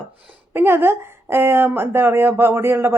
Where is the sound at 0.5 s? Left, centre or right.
Right.